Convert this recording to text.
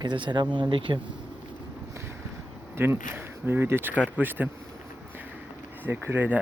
Herkese selamünaleyküm. Dün bir video çıkartmıştım. Size küreyle.